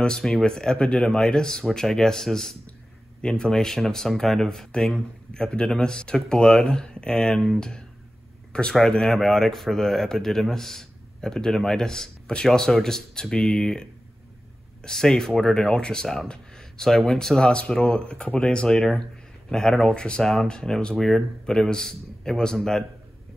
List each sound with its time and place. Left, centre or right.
0.0 s speech: centre
18.7 s speech: centre